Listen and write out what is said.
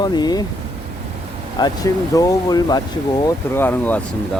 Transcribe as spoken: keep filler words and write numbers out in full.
이 아침 조업을 마치고 들어가는 것 같습니다.